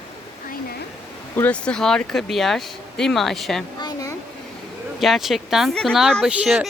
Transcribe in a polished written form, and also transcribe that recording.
Aynen. Burası harika bir yer. Değil mi Ayşe? Aynen. Gerçekten Size de Pınarbaşı.